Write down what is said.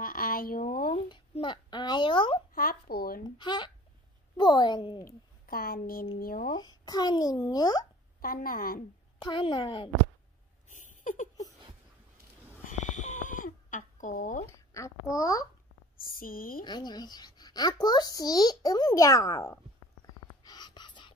Maayong Maayong hapon. Hapon. Kaninyo. Kaninyo. Tanan. Tanan. Ako. Ako. Si. Ako si Eunbyeol.